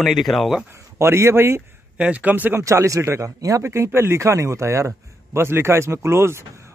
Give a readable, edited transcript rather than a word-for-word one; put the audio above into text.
नहीं दिख रहा होगा। और ये भाई कम से कम 40 लीटर का, यहाँ पे कहीं पे लिखा नहीं होता यार, बस लिखा इसमें क्लोज।